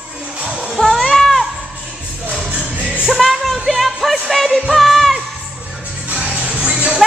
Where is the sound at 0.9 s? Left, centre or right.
Centre.